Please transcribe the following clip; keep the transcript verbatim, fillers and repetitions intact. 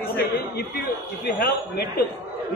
If you if you have met.